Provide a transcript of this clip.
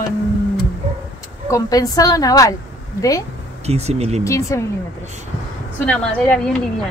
Compensado naval de 15 milímetros. 15 milímetros. Es una madera bien liviana.